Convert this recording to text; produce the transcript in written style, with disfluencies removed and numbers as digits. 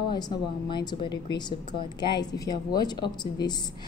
It's not by our minds, but by the grace of God. Guys, if you have watched up to this